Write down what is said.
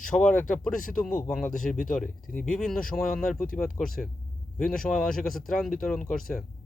সবার একটা পরিচিত মুখ বাংলাদেশের ভিতরে। তিনি বিভিন্ন সময় অন্যায়ের প্রতিবাদ করছেন, বিভিন্ন সময় মানুষের কাছে ত্রাণ বিতরণ করছেন।